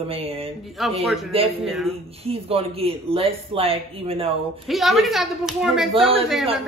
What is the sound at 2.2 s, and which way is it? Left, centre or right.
Speech, centre.